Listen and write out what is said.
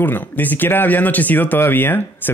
Ni siquiera había anochecido todavía. Se